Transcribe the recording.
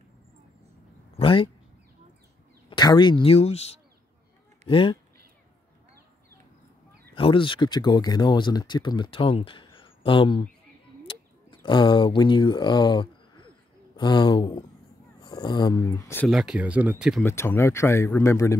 Right? Carrying news. Yeah? How does the scripture go again? Oh, it's on the tip of my tongue. When you, Salakia, it's on the tip of my tongue. I'll try remembering.